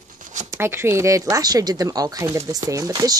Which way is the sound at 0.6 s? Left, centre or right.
Right.